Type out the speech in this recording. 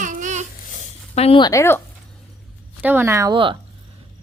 มักหนวดได้ลูก เจ้าบ่หนาวบ่?